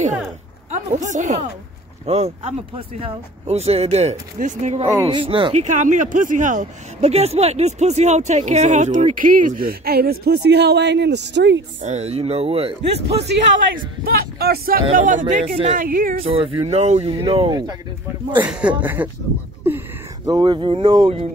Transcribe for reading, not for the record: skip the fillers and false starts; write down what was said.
I'm a pussy hoe. Huh? I'm a pussy hoe. Who said that? This nigga right here. Snap. He called me a pussy hoe. But guess what? This pussy hoe take care of her three kids. Hey, this pussy hoe ain't in the streets. Hey, you know what? This pussy hoe ain't fuck or suck no other dick in 9 years. So if you know, you know. So if you know, you